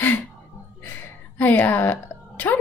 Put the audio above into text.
I try to